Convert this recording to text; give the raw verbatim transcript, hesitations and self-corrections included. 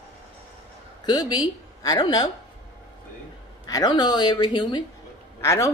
Could be. I don't know. See? I don't know every human. I don't.